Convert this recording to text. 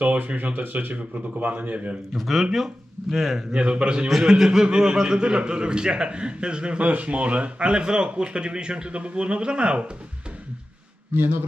183 wyprodukowane, nie wiem. W grudniu? Nie. Nie, to bardziej nie możliwe. To by było bardzo duża produkcja. To już może. Ale w roku 190 to by było znowu za mało. Nie, no.